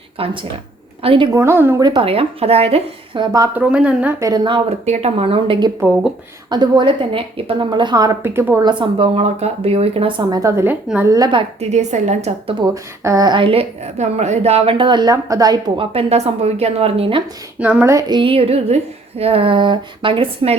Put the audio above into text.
കാണിച്ചു തരാം. അതിന്റെ ഗുണം ഒന്നും കൂടി പറയാം. അതായത് ബാത്റൂമിൽ നിന്ന് വരുന്ന ആ വൃത്തികെട്ട മണം ഉണ്ടെങ്കിൽ പോകും. അതുപോലെ തന്നെ ഇപ്പം നമ്മൾ ഹാർപ്പിക്ക് പോലുള്ള സംഭവങ്ങളൊക്കെ ഉപയോഗിക്കുന്ന സമയത്ത് അതിൽ നല്ല ബാക്ടീരിയസ് എല്ലാം ചത്തു പോകും. അതിൽ നമ്മൾ ഇതാവേണ്ടതെല്ലാം അതായി പോകും. അപ്പോൾ എന്താ സംഭവിക്കുക എന്ന് പറഞ്ഞു കഴിഞ്ഞാൽ നമ്മൾ ഈ ഒരു ഇത് ഭയങ്കര സ്മെല്ല്.